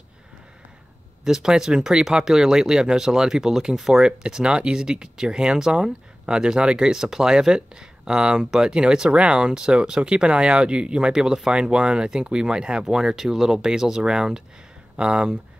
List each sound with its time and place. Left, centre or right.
1.2 s speech: centre